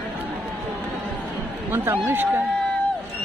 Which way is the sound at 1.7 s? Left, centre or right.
Right.